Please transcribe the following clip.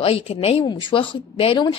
لؤي كان نايم ومش واخد باله من.